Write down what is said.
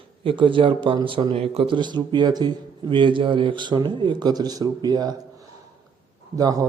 1531 રૂપિયાથી 2131 રૂપિયા. દાહોદ.